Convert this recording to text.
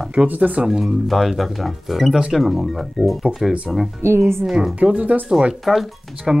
共通テストの問題だけじゃなくて、センター試験の問題を解くといいですよね。いいですね。共通テストは1回しか